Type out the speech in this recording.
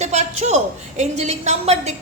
পাচ্ছ, angelic number.